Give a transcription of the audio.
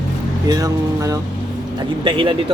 Yun ang ano, naging dahilan dito.